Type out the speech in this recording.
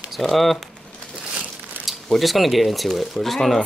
So we're just going to get into it. We're just going to.